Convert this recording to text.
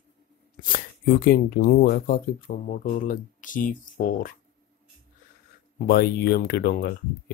You can remove FRP from Motorola G4 by UMT dongle.